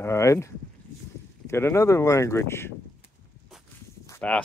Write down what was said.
Side. Get another language. Basque.